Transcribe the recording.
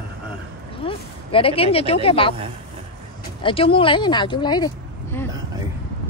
Đó. Rồi để kiếm cho chú cái bọc. Chú muốn lấy cái nào chú lấy đi. Đó, ừ.